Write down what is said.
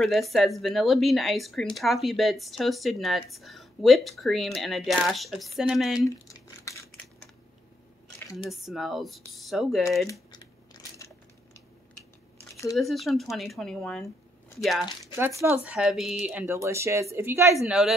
This says vanilla bean ice cream, toffee bits, toasted nuts, whipped cream, and a dash of cinnamon. And this smells so good. So this is from 2021. Yeah, that smells heavy and delicious. If you guys notice,